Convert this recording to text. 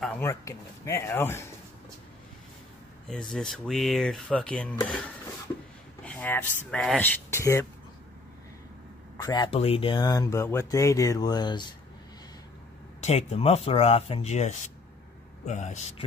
I'm working with now is this weird fucking half-smashed tip, crappily done, but what they did was take the muffler off and just